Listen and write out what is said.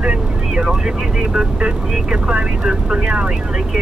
Dundee. Alors je disais Dundee 88 de Sonia Y.